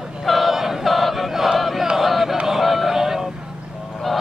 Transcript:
Carbon, carbon, carbon, carbon, carbon.